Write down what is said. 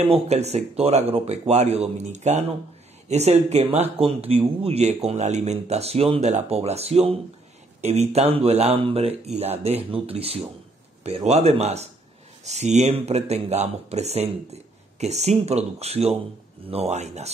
Que el sector agropecuario dominicano es el que más contribuye con la alimentación de la población, evitando el hambre y la desnutrición. Pero además, siempre tengamos presente que sin producción no hay nación.